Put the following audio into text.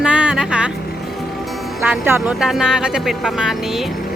หน้านะคะ ลานจอดรถด้านหน้าก็จะเป็นประมาณนี้